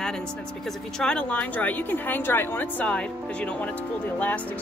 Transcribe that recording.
That instance, because if you try to line dry, you can hang dry on its side because you don't want it to pull the elastics.